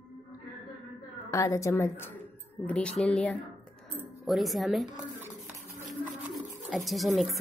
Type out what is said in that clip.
आधा चम्मच ग्रीसलिन लिया और इसे हमें अच्छे से मिक्स।